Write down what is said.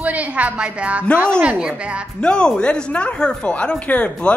Wouldn't have my back. No. I would have your back. No, that is not hurtful. I don't care if blood